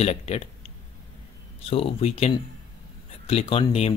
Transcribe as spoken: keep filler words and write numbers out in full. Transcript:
Selected. So we can click on name.